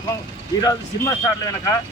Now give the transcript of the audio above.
ఈరోజు సినిమా స్టార్ల వెనక.